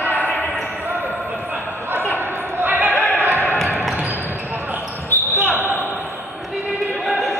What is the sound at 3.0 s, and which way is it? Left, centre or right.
Basketball bounce, left.